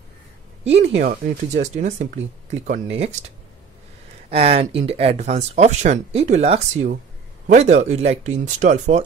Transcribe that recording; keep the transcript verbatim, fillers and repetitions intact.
In here you need to just you know simply click on next, and in the advanced option it will ask you whether you'd like to install for